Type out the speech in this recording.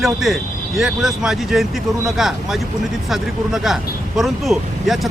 होते, एक वेळेस माझी जयंती करू नका, माझी पुण्यतिथी साजरी करू नका, परंतु या.